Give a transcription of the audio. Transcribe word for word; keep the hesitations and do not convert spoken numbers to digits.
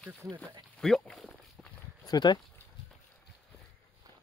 冷たい。ぶよ。冷たい。